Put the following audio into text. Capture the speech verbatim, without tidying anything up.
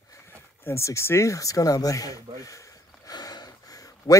than succeed. What's going on, buddy? Hey, buddy. Way.